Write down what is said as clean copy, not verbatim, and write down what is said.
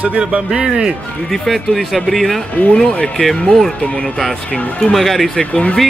Dire bambini! Il difetto di Sabrina, uno, è che è molto monotasking. Tu magari sei convinto.